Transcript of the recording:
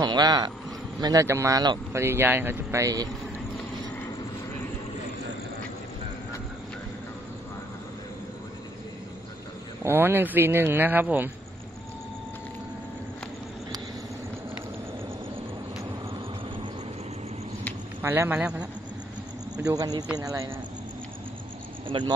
ผมก็ไม่ได้จะมาหรอกพอดียายเขาจะไป อ๋อ141นะครับผม มาแล้วมาแล้วมาแล้ว มาดูกันดีเซนอะไรนะ มัน